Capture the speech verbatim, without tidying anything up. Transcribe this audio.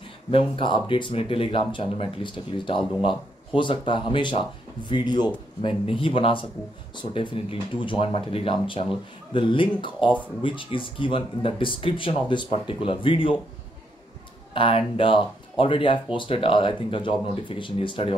मैं उनका अपडेट्स मेरे टेलीग्राम चैनल में at least at least डाल दूंगा। हो सकता है हमेशा वीडियो मैं नहीं बना सकूं, so definitely do join my Telegram channel, the link of which is given in the description of this particular video. And already I have posted I think a job notification yesterday.